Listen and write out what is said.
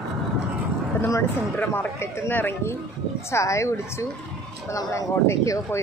അപ്പം നമ്മുടെ സെൻട്രൽ മാർക്കറ്റിൽ നിന്ന് ഇറങ്ങി ചായ കുടിച്ചു. അപ്പം നമ്മൾ എങ്ങോട്ടേക്കോ പോയി.